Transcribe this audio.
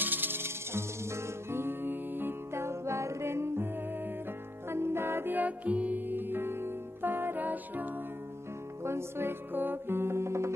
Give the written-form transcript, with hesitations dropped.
Palmerita barrendera anda de aquí para allá con su escobita.